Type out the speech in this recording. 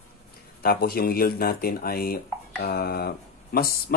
Tapos yung yield natin ay mas